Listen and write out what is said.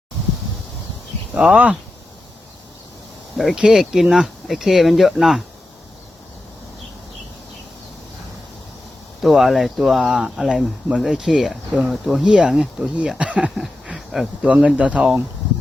อ๋อ เดี๋ยวไอ้เข้กินนะไอ้เข้มันเยอะนะ ตัวอะไรตัวอะไรเหมือนไอ้เข้อะตัวเหี้ยไงตัวเหี้ย ตัวเงินตัวทอง